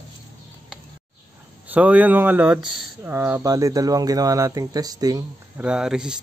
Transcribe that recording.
So yun mga lods, bali dalawang ginawa nating testing, resistance.